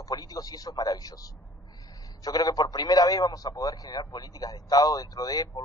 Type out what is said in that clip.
Políticos y eso es maravilloso. Yo creo que por primera vez vamos a poder generar políticas de Estado dentro de por